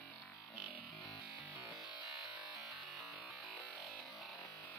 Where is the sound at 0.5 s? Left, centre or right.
Right.